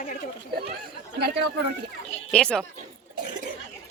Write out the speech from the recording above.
ಏಸು.